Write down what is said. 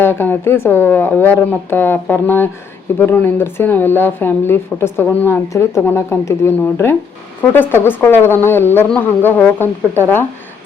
ಕಾಣತಿ. So ಅವ್ವಾರ ಮತ್ತು ಅಪರ್ಣ ಇಬ್ಬರು ನಿಂದ್ರಿಸಿ ನಾವೆಲ್ಲ ಫ್ಯಾಮ್ಲಿ ಫೋಟೋಸ್ ತೊಗೊಳೋಣ ಅಂಥೇಳಿ ತೊಗೊಳಕಂತಿದ್ವಿ ನೋಡ್ರಿ. ಫೋಟೋಸ್ ತೆಗೆಸ್ಕೊಳ್ಳೋದನ್ನ ಎಲ್ಲರನ್ನೂ ಹಂಗೆ ಹೋಗಕಂತ ಬಿಟ್ಟಾರ.